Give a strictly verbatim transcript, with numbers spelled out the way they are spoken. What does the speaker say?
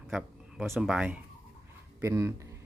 ครับบ่สำบาย เป็น